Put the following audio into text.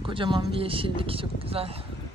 Kocaman bir yeşillik, çok güzel.